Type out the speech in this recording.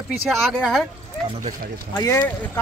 पीछे आ गया है। ये।